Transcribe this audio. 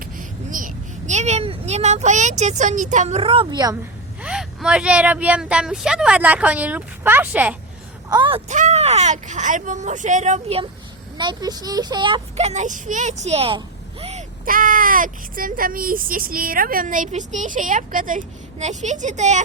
Nie, nie wiem, nie mam pojęcia, co oni tam robią. Może robią tam siodła dla koni lub paszę. O tak! Albo może robią najpyszniejsze jabłka na świecie. Tak, chcę tam iść. Jeśli robią najpyszniejsze jabłka to na świecie, to ja